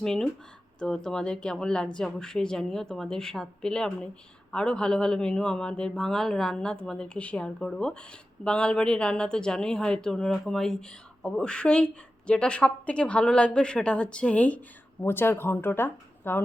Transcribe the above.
Menu. তো তোমাদের কেমন লাগছে অবশ্যই জানিও। তোমাদের স্বাদ পেলে আমি আরও ভালো ভালো মেনু, আমাদের বাঙাল রান্না তোমাদেরকে শেয়ার করব। বাঙাল বাড়ির রান্না তো জানোই হয়তো অন্যরকম। অবশ্যই যেটা সব থেকে ভালো লাগবে সেটা হচ্ছে এই মোচার ঘন্টটা, কারণ।